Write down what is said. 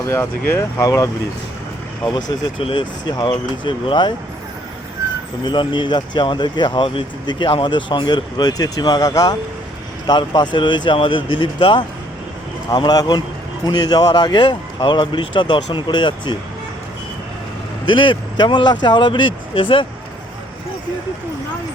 হবে আজকে হাওড়া ব্রিজ। অবশেষে চলে এসেছি হাওড়া ব্রিজের গোড়ায়। তো মিলন নিয়ে যাচ্ছে আমাদেরকে হাওড়া ব্রিজের দিকে। আমাদের সঙ্গে রয়েছে চিমা কাকা, তার পাশে রয়েছে আমাদের দিলীপ দা। আমরা এখন পুনে যাওয়ার আগে হাওড়া ব্রিজটা দর্শন করে যাচ্ছি। দিলীপ, কেমন লাগছে হাওড়া ব্রিজ এসে?